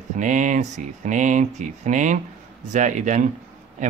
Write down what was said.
2 C 2 T 2 زائدا.